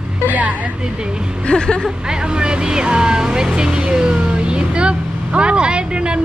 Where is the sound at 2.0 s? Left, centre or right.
Right.